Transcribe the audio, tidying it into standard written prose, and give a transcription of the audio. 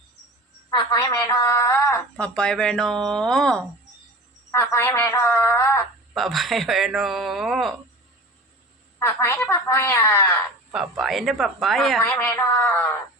പപ്പായ വേണോ? പപ്പായ വേണോ? പപ്പായ വേണോ? പപ്പായ, എന്റെ പപ്പായ.